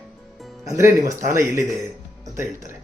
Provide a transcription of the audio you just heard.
ಅಂದರೆ ನಿಮ್ಮ ಸ್ಥಾನ ಎಲ್ಲಿದೆ ಅಂತ ಹೇಳ್ತಾರೆ.